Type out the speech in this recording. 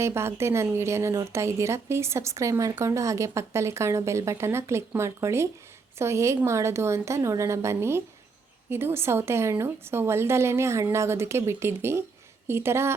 ಆಗದೆ ನನ್ನ ವೀಡಿಯೋನ ನೋಡ್ತಾ ಇದ್ದೀರಾ, ಪ್ಲೀಸ್ ಸಬ್ಸ್ಕ್ರೈಬ್ ಮಾಡಿಕೊಂಡು ಹಾಗೆ ಪಕ್ಕದಲ್ಲಿ ಕಾಣೋ ಬೆಲ್ ಬಟನ್ನ ಕ್ಲಿಕ್ ಮಾಡ್ಕೊಳ್ಳಿ. ಸೊ ಹೇಗೆ ಮಾಡೋದು ಅಂತ ನೋಡೋಣ ಬನ್ನಿ. ಇದು ಸೌತೆ ಹಣ್ಣು. ಸೊ ಹೊಲದಲ್ಲೇ ಹಣ್ಣಾಗೋದಕ್ಕೆ ಬಿಟ್ಟಿದ್ವಿ. ಈ ಥರ.